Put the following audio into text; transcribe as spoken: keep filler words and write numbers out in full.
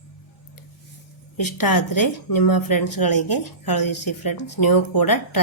ಇಷ್ಟ ಆದರೆ ನಿಮ್ಮ ಫ್ರೆಂಡ್ಸ್ಗಳಿಗೆ ಕಳುಹಿಸಿ ಫ್ರೆಂಡ್ಸ್. ನೀವು ಕೂಡ ಟ್ರೈ.